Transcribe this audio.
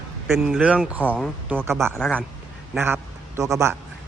เป็นเรื่องของตัวกระบะแล้วกันนะครับ ตัวกระบะ